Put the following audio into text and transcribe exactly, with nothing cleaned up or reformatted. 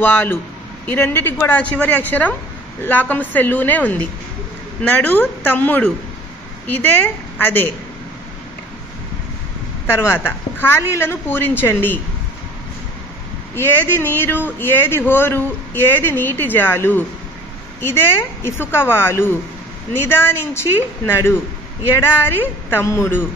వాలు. ఈ రెండిటికి కూడా చివరి అక్షరం లాకముసెల్లునే ఉంది. నడు తమ్ముడు, ఇదే అదే. తర్వాత ఖాళీలను పూరించండి. ఏది నీరు, ఏది హోరు, ఏది నీటి జాలు? ఇదే ఇసుకవాలు. నిదానించి నడు, ఎడారి తమ్ముడు.